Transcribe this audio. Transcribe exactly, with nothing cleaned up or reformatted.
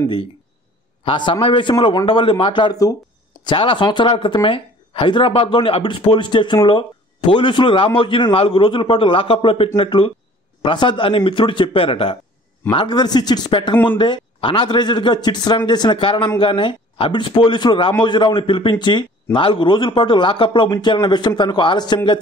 ఆ సమావేశంలో ఉండవల్లి మాట్లాడుతూ, చాలా సంవత్సరాల క్రితమే హైదరాబాద్లోని అబిడ్స్ పోలీస్ స్టేషన్లో పోలీసులు రామోజీని నాలుగు రోజుల పాటు లాకప్లో పెట్టినట్లు ప్రసాద్ అనే మిత్రుడు చెప్పారట. మార్గదర్శి చిట్స్ పెట్టకముందే అనాథరైజ్డ్గా చిట్స్ రన్ చేసిన కారణంగానే అబిడ్స్ పోలీసులు రామోజీరావుని పిలిపించి నాలుగు రోజుల పాటు లాకప్లో ఉంచారన్న విషయం తనకు ఆలస్యంగా.